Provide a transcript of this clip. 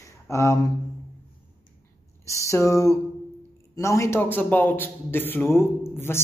So now he talks about the flu.